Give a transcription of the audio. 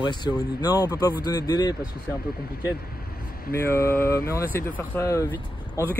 On reste ironique. Non, on peut pas vous donner de délai parce que c'est un peu compliqué. Mais on essaye de faire ça vite. En tout cas,